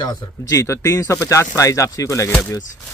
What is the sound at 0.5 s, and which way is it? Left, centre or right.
Speech, left.